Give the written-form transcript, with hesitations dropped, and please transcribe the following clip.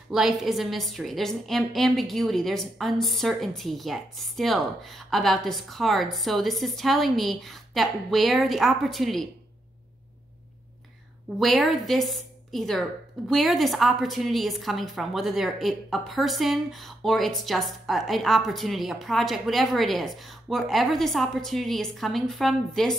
Life is a mystery. There's an ambiguity. There's an uncertainty yet still about this card. So this is telling me that where the opportunity, where this opportunity is coming from, whether they're a person or it's just an opportunity, a project, whatever it is, wherever this opportunity is coming from, this